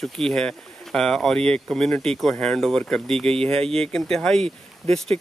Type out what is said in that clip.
चुकी है और ये कम्युनिटी को हैंड ओवर कर दी गई है। ये एक इंतहाई डिस्ट्रिक्ट।